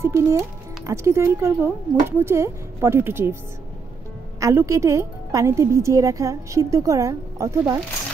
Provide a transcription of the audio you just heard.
Recipe নিয়ে। আজকে তৈরি করব মুচমুচে পটেটো চিপস। আলু কেটে পানিতে ভিজিয়ে রাখা, সিদ্ধ করা অথবা